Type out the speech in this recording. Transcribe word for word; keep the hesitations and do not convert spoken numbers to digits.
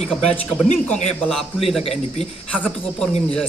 Ka batch ka bening kong e bala pule da ka N D P ha ka tu ko por ngin.